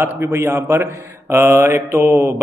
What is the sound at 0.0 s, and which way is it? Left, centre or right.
Speech, right.